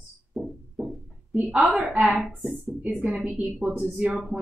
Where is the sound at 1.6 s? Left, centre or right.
Centre.